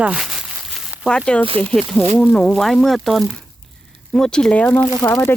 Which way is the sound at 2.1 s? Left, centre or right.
Centre.